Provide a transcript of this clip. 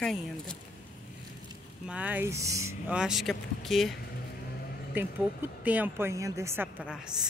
Ainda. Mas eu acho que é porque tem pouco tempo ainda essa praça.